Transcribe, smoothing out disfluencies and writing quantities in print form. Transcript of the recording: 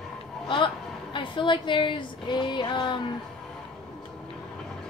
Oh, I feel like there's a,